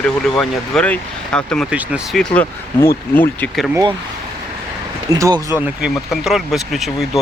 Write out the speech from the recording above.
Регулювання дверей, автоматичне світло, мультикермо, двохзонний клімат-контроль, безключовий доступ.